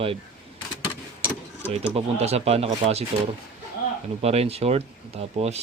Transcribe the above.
So ito papunta sa fan na capacitor. Ano pa rin, short. Tapos